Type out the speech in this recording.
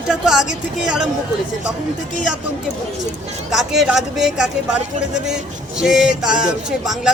এটা তো আগে থেকেই আরম্ভ করেছে, তখন থেকেই আতঙ্কে ভুগছে, কাকে রাখবে কাকে বার করে দেবে। সে বাংলা।